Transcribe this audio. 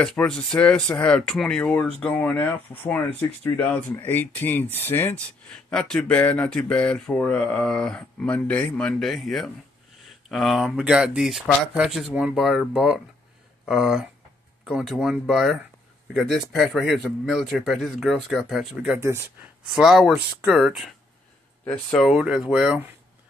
For success, I have 20 orders going out for $463.18. Not too bad, not too bad for Monday, yep. We got these 5 patches, one buyer bought, going to one buyer. We got this patch right here. It's a military patch. This is a Girl Scout patch. We got this flower skirt that sold as well.